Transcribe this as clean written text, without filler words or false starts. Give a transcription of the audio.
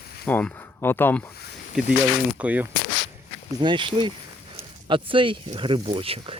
Он, отам під ялинкою знайшли. А цей грибочок.